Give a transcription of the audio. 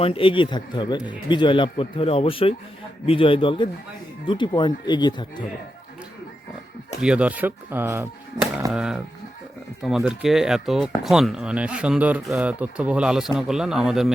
Point এগিয়ে থাকতে হবে। বিজয় লাভ করতে হলে অবশ্যই বিজয়ী দলকে দুটি পয়েন্ট এগিয়ে থাকতে হবে। প্রিয় দর্শক, তোমাদেরকে এতক্ষণ মানে সুন্দর তথ্যবহুল আলোচনা করলেন আমাদের।